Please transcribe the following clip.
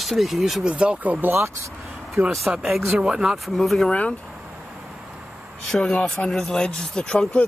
You can use it with Velcro blocks if you want to stop eggs or whatnot from moving around. Showing off under the ledge is the trunklet.